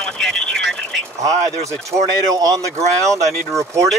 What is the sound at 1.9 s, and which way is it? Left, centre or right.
Speech, right.